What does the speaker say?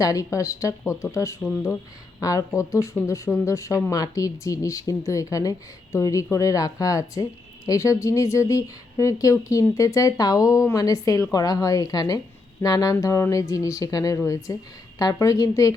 চারিপাশটা কতটা সুন্দর, আর কত সুন্দর সুন্দর সব মাটির জিনিস কিন্তু এখানে তৈরি করে রাখা আছে। এইসব জিনিস যদি কেউ কিনতে চায় তাও মানে সেল করা হয় এখানে। নানান ধরনের জিনিস এখানে রয়েছে। তারপরে কিন্তু।